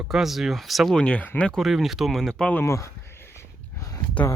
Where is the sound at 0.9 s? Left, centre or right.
Centre.